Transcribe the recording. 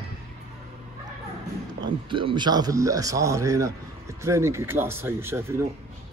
طبعا مش عارف الأسعار هنا. ال training class هي شايفينه.